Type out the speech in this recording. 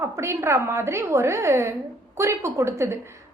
அப்படின்ற மாதிரி ஒரு குறிப்பு கொடுத்தது.